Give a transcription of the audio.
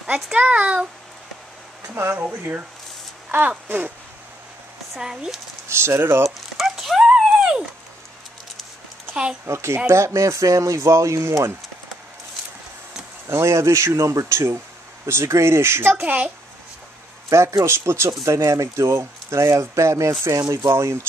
Let's go. Come on, over here. Oh. Sorry. Set it up. Okay. Okay. Okay, Ready. Batman Family Volume 1. I only have issue number 2. This is a great issue. It's okay. Batgirl splits up the dynamic duo. Then I have Batman Family Volume